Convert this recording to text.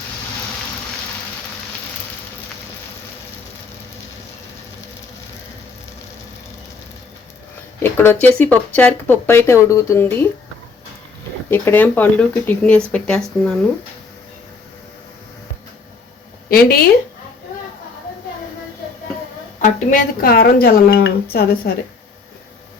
ఇక్కడ వచ్చేసి పప్పుచారుకి పప్పు అయితే ఉడుకుతుంది. ఇక్కడేం పండుకి టిఫిన్ వేసి పెట్టేస్తున్నాను. ఏంటి అట్టు మీద కారం జలనా? సరే సరే.